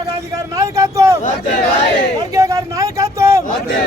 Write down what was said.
గాంధీ గారి నాయకత్వం, ఖర్గే గారి నాయకత్వం.